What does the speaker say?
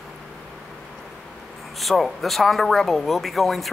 So this Honda Rebel will be going through.